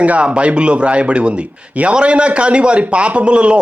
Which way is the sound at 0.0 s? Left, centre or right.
Right.